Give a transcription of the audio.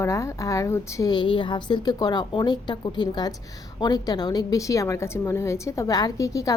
আর হচ্ছে এই হাফ সিল্কে করা অনেকটা কঠিন কাজ, অনেকটা না অনেক বেশি আমার কাছে মনে হয়েছে। তবে আর কি কি।